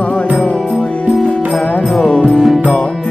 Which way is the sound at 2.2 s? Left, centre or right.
Centre.